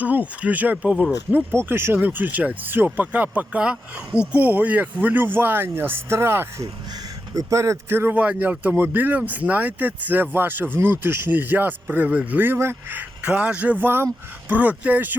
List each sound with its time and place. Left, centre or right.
0.0 s speech: right
1.5 s speech: right
6.6 s speech: right
7.9 s speech: right
8.1 s speech: right
12.4 s speech: right
13.0 s speech: right